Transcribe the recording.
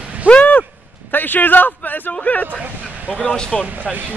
Woo! Take your shoes off, but it's all good. Organised fun. Take your shoes.